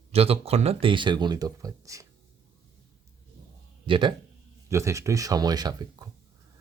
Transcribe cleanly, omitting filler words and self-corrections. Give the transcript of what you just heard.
যতক্ষণ না 23-এর গুণিতক পাচ্ছি, যেটা যথেষ্টই সময় সাপেক্ষ।